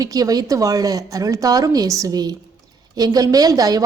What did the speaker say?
நம்பிக்கை வைத்து வாழ அருள் தாரும் இயேசுவே. எங்கள் மேல் தயவா.